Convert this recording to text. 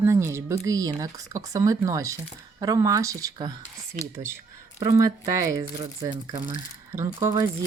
Ніч, Бегуїн, Оксамит ночі, Ромашечка, Світоч, Прометей з родзинками, Ранкова зірка.